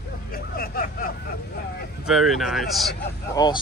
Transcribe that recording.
Very nice. All